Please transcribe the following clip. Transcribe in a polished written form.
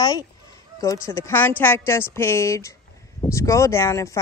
Go to the contact us page, scroll down and find